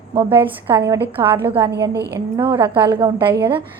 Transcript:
Mobiles కానివ్వండి, కార్లు కానివ్వండి, ఎన్నో రకాలుగా ఉంటాయి కదా.